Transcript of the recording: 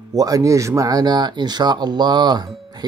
وأن يجمعنا إن شاء الله.